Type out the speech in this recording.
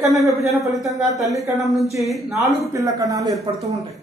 కణ విభజన ఫలితంగా తల్లి కణం నుంచి 4 పిల్ల కణాలు ఏర్పడుతూ ఉంటాయి.